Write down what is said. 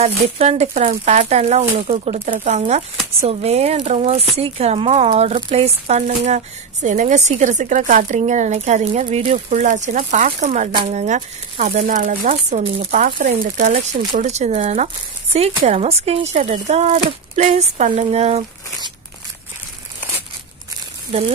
Different different பேட்டர்ன்லாம் உங்களுக்கு கொடுத்துருக்காங்க. So வேணுன்றவங்க சீக்கிரமாக ஆர்டர் ப்ளேஸ் பண்ணுங்க. ஸோ என்னங்க சீக்கிரம் சீக்கிரம் காட்டுறீங்கன்னு நினைக்காதீங்க. வீடியோ ஃபுல்லாச்சுன்னா பார்க்க மாட்டாங்கங்க. அதனால தான். ஸோ நீங்கள் பார்க்குற இந்த கலெக்ஷன் பிடிச்சிருந்ததுன்னா சீக்கிரமாக ஸ்க்ரீன்ஷாட் எடுத்து ஆர்டர் ப்ளேஸ் பண்ணுங்க. இதெல்லாம்.